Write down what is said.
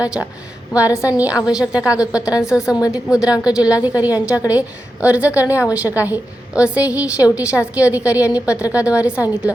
वारसांनी आवश्यक त्या कागदपत्रांसह संबंधित मुद्रांक जिल्हाधिकारी यांच्याकडे अर्ज करणे आवश्यक आहे, असेही शेवटी शासकीय अधिकारी यांनी पत्रकाद्वारे सांगितलं.